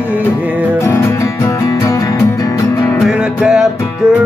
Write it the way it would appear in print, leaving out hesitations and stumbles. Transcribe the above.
Him. Man, I tap a girl.